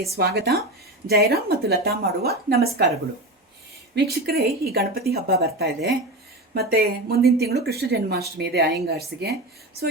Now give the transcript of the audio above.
ಸ್ವಾಗತ. ಜಯರಾಮ್ ಮತ್ತು ಲತಾ ಮಾಡುವ ನಮಸ್ಕಾರಗಳು. ವೀಕ್ಷಕರೇ, ಈ ಗಣಪತಿ ಹಬ್ಬ ಬರ್ತಾ ಇದೆ ಮತ್ತು ಮುಂದಿನ ತಿಂಗಳು ಕೃಷ್ಣ ಜನ್ಮಾಷ್ಟಮಿ ಇದೆ ಅಯ್ಯಂಗಾರ್ಸ್ಗೆ. ಸೊ